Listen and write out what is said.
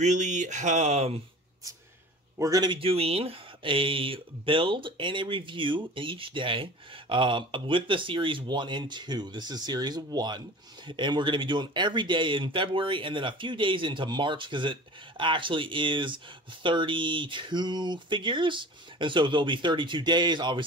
Really, we're going to be doing a build and a review each day with the series 1 and 2. This is series 1, and we're going to be doing every day in February and then a few days into March because it actually is 32 figures, and so there'll be 32 days. Obviously,